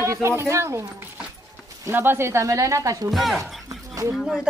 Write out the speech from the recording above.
की सौंखे। न बसेता मिले ना कछु मिले।